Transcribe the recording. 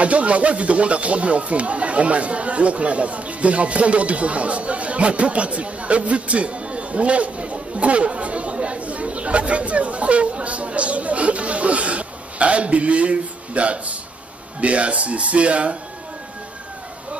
My wife is the one that called me on phone on my work now that they have burned all the whole house, my property, everything. Lord, go. Everything go. I believe that they are sincere.